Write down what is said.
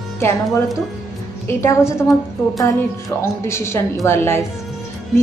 কেন বলো তো? এটা হচ্ছে তোমার totally wrong decision your life.